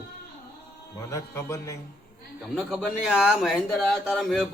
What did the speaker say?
મને જ ખબર નહીં. તમને ખબર નહીં? આ મહેન્દ્ર આ તારા મેળ.